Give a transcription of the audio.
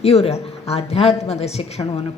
ಇವರು ಆಧ್ಯಾತ್ಮದ ಶಿಕ್ಷಣವನ್ನು.